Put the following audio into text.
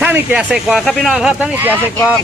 ทางนี้แจกไส้กรอกครับพี่น้องครับทางนี้แจกไส้กรอก